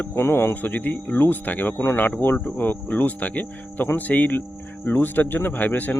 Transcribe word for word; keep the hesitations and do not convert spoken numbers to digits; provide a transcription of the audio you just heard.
কোনো অংশ যদি লুজ থাকে বা কোনো nut bolt loose থাকে, তখন সেই লুজটার জন্য ভাইব্রেশন।